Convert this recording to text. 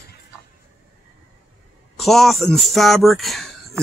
Cloth and fabric.